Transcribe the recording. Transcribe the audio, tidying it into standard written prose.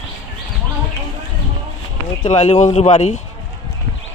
এই হচ্ছে লাইলি মজনুর বাড়ি।